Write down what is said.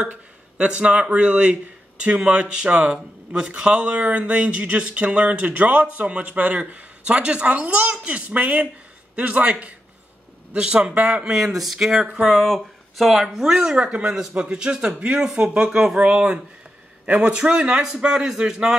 That's not really too much with color and things. You just can learn to draw it so much better. So I love this, man. There's some Batman, the Scarecrow. So I really recommend this book. It's just a beautiful book overall. And what's really nice about it is there's not